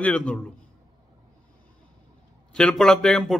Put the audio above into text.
പറഞ്ഞിരുന്നുള്ളൂ. ചിലപ്പോൾ അദ്ദേഹം.